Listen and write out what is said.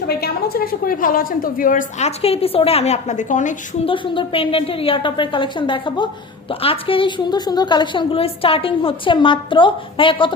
সবাই কেমন আছেন? আশা করি ভালো আছেন। তো ভিউয়ার্স, আজকের এপিসোডে আমি আপনাদেরকে অনেক সুন্দর সুন্দর পেন্ডেন্টের ইয়ার টপের কালেকশন দেখাবো। তো আজকের এই সুন্দর সুন্দর কালেকশনগুলো স্টার্টিং হচ্ছে মাত্র, ভাইয়া কত?